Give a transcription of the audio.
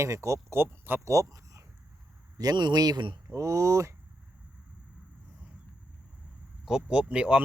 กบ กบครับ กบ เหลืองหุยๆ พุ่น โอ้ย กบ กบ ได้อ่อม